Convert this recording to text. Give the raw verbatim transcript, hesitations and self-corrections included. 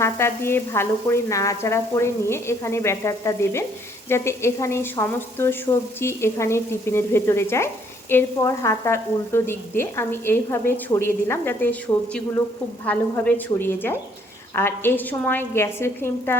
হাতা দিয়ে ভালো করে নাড়াচাড়া করে নিয়ে এখানে ব্যাটারটা দেবেন, যাতে এখানে সমস্ত সবজি এখানে টিফিনের ভেতরে যায়। এরপর হাতার উল্টো দিক দিয়ে আমি এইভাবে ছড়িয়ে দিলাম, যাতে সবজিগুলো খুব ভালোভাবে ছড়িয়ে যায়। আর এই সময় গ্যাসের ফ্লেমটা